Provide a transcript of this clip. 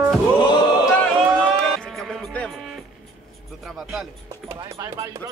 Você quer o mesmo tema? Do Trabatalha? Vai, vai, vai.